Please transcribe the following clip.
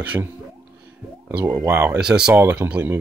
Wow, it says Saw the complete movie.